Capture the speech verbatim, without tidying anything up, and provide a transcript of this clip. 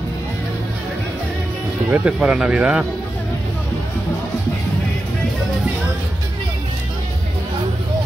Los juguetes para Navidad.